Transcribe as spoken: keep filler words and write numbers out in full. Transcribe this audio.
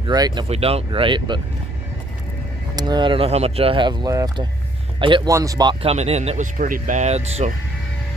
Great, and if we don't, great, but I don't know how much I have left. I, I hit one spot coming in that was pretty bad, so.